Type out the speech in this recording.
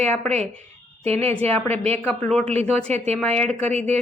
આપણે તેને જે આપણે 2 કપ લોટ લીધો છે તેમાં એડ કરી દઈશું.